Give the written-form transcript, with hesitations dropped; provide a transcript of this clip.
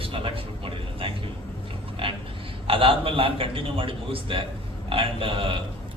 ಆಗಿ ಶೂಟ್ ಮಾಡಿದ್ದಾರೆ. Thank you. And ಅದಾದ್ಮೇಲೆ ನಾನು ಕಂಟಿನ್ಯೂ ಮಾಡಿ ಮುಗಿಸ್ದೆ. ಆ್ಯಂಡ್.